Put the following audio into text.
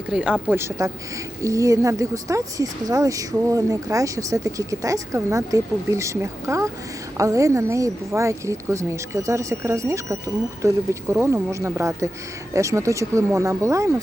А, Польща, так. І на дегустації сказали, що найкраще все-таки китайська, вона типу більш м'яка, але на неї бувають рідко знижки. От зараз якраз знижка, тому хто любить корону, можна брати шматочок лимона або лайма.